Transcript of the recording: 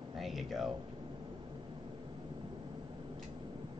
There you go.